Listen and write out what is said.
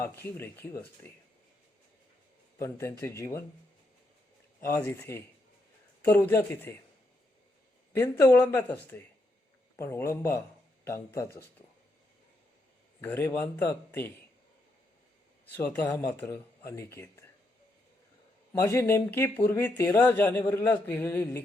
आखीव रेखीव असते, पण त्यांचे जीवन आज इथे तर उद्या तिथे. भिंत ओळंब्यात असते, पण ओळंबा टांगताच असतो. घरे बांधतात ते, स्वतः मात्र अनिकेत. माझी नेमकी पूर्वी 13 जानेवारीलाच लिहिलेली.